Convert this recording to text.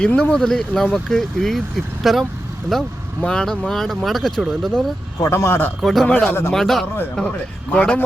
ഇന്ന് മുതൽ നമുക്ക് ഈ ഇത്തരം എന്താ മാട കച്ചവടം എന്താ പറയുക? കൊടമാട. കൊടമാട, മട. കൊട.